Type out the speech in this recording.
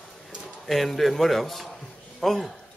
And what else? Oh.